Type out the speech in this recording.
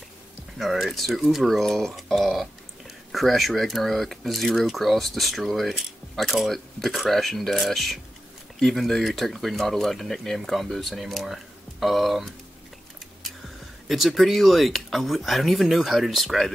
Alright, so overall, Crash Ragnarok, Zero Cross Destroy, I call it the Crash and Dash, even though you're technically not allowed to nickname combos anymore. It's a pretty, like, I don't even know how to describe it.